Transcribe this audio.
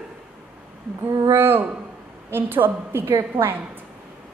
Grow into a bigger plant.